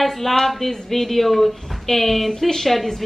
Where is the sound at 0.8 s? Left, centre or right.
Centre.